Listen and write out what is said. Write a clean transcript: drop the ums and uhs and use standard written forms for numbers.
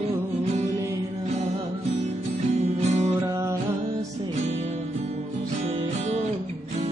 बोले ना, मोरा सैया मोसे।